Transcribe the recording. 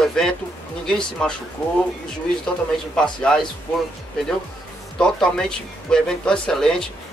Evento, ninguém se machucou, os juízes totalmente imparciais, foram, entendeu? Totalmente, o evento excelente.